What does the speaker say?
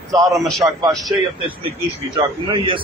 Ծառը մշակված չէ եւ տեսնում եք ինչ վիճակում է։ Ես